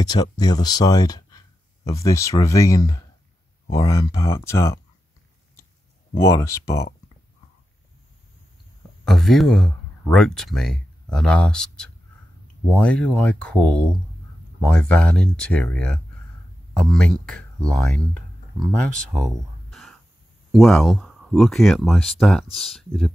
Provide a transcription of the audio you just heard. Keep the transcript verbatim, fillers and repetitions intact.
Up the other side of this ravine where I'm parked up. What a spot. A viewer wrote me and asked, why do I call my van interior a mink-lined mouse hole? Well, looking at my stats, it